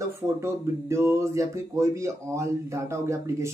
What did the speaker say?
Photo, videos या फिर कोई भी ऑल डाटा हो गया, एप्लीकेशन।